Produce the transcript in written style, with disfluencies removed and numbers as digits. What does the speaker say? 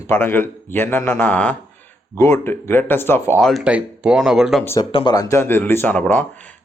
படங்கள் என்னென்னா, GOAT greatest of all time போன வருடம் செப்டம்பர் 5ஆம் தேதி ரிலீஸ் ஆன படம்.